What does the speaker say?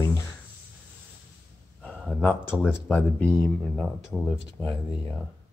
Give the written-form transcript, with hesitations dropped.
Not to lift by the beam or not to lift by the